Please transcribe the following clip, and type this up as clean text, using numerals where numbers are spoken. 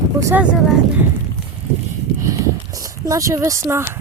Усе зелене. Наче весна.